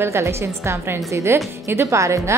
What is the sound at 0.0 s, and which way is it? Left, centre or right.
A woman's voice, right.